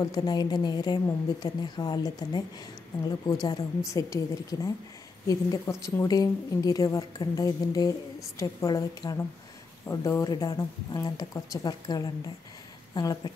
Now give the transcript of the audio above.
അതുപോലെ തന്നെ അതിന്റെ നേരെ മുമ്പിൽ തന്നെ ഹാളിൽ തന്നെ ഞങ്ങൾ പൂജാ റൂം സെറ്റ് ചെയ്തിരിക്കുന്നത്. ഇതിന്റെ കുറച്ചും കൂടിയും ഇൻറ്റീരിയർ വർക്കുണ്ട്. ഇതിന്റെ സ്റ്റെപ്പുകൾ വയ്ക്കാനും ഡോറിടാനും അങ്ങനത്തെ കുറച്ച് വർക്കുകളുണ്ട്. ഞങ്ങൾ.